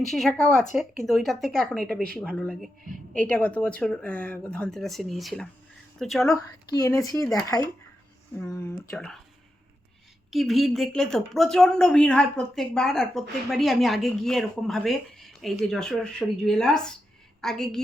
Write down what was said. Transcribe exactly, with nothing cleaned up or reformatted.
Fancy শাখাও আছে, কিন্তু ওইটার থেকে এখন এটা বেশি ভালো লাগে। এইটা গত বছর ধনতেরাসে নিয়েছিলাম। তো চলো কি এনেছি দেখাই। চলো, কি ভিড় দেখলে তো, প্রচণ্ড ভিড় হয় প্রত্যেকবার। আর প্রত্যেকবারই আমি আগে গিয়ে এরকমভাবে এই যে যশোরেশ্বরী জুয়েলার্স আগে গিয়ে।